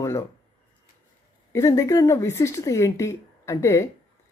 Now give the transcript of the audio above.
ఇతని దగ్గర ఉన్న విశిష్టత ఏంటి అంటే,